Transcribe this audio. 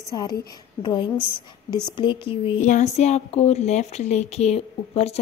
सारी drawings display की हुई है। यहाँ से आपको लेफ्ट लेके ऊपर।